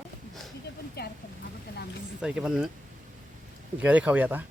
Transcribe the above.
तर इकडे पण गरे खाऊया आता.